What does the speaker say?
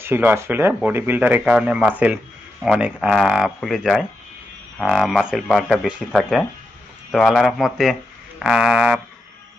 ছিল আসলে বডি বিল্ডারের কারণে মাসেল অনেক ফুলে যায়, মাসেল বালটা বেশি থাকে। তো আল্লাহ রহমতে।